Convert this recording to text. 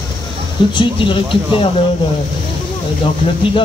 Tout de suite, il récupère le pilote.